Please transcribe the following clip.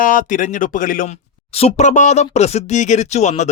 തിരഞ്ഞെടുപ്പുകളിലും സുപ്രഭാതം പ്രസിദ്ധീകരിച്ചു വന്നത്.